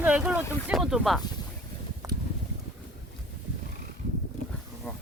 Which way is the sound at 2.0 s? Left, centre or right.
Centre.